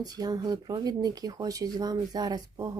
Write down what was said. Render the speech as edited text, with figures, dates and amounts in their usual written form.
Янголи-провідники хочуть з вами зараз поговорити.